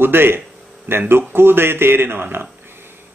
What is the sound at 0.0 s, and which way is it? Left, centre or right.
Speech, right.